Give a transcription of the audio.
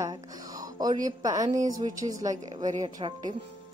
और ये pan is which is like very attractive.